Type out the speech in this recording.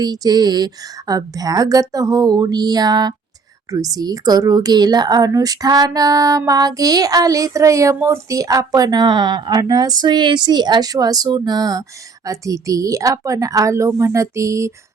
चे अभ्यागत होऊनिया. ऋषी करू गेला अनुष्ठान, मागे आले त्रयमूर्ती आपण अनसुयेसी आश्वासून, अतिथी आपण आलो म्हणती.